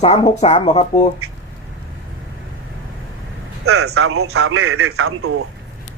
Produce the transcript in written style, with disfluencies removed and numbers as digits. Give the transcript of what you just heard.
363 บ่ครับปู่ เออ 363 นี่เลขสามตัว